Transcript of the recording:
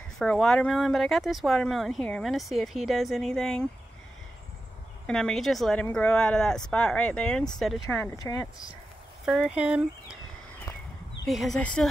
for a watermelon, but I got this watermelon here. I'm gonna see if he does anything. And I may just let him grow out of that spot right there instead of trying to transfer him, because I still